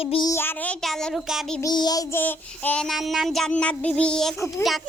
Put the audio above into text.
বিবি, আর এটা হলো রুকা বিবি। এই যে এনার নাম জান্নাত বিবি, এ খুব টাক।